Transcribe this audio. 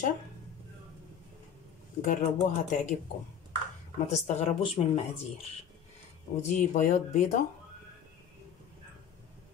جربوها تعجبكم، ما تستغربوش من المقادير. ودي بياض بيضة.